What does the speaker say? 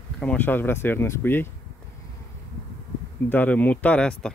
Cam așa aș vrea să iernez cu ei. Dar mutarea asta.